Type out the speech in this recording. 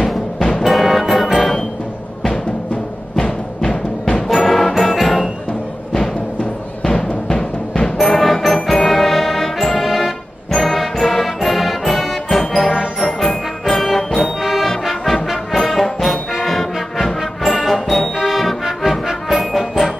(no speech)